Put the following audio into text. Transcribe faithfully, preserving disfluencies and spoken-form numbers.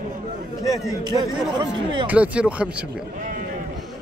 ثلاثين ثلاثين وخمسمية. ثلاثين وخمسمية.